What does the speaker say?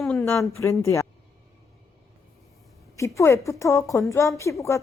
소문난 브랜드야. 비포 애프터 건조한 피부가.